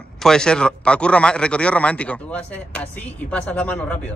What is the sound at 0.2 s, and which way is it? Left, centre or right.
A man's voice, centre.